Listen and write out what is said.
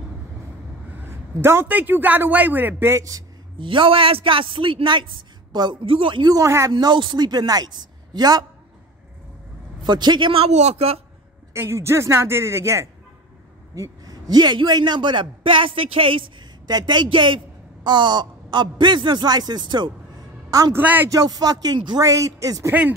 Don't think you got away with it, bitch. Your ass got sleep nights, but you gonna have no sleeping nights. Yup. For kicking my walker, and you just now did it again. You ain't nothing but a bastard case that they gave a business license to. I'm glad your fucking grave is pinned.